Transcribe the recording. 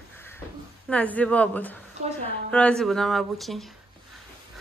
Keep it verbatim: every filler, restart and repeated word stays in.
نه، زیبا بود، راضی بودم از booking.